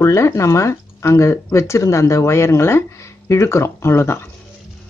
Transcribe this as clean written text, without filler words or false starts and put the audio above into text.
நம்ம அங்கே வச்சுருந்த அந்த ஒயருங்களை இழுக்கிறோம், அவ்வளோதான்.